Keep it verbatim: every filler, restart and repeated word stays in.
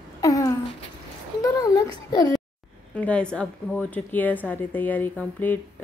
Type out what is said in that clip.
हाँ, दोनों अलग से कर रहे। गाइस अब हो चुकी है सारी तैयारी कंप्लीट।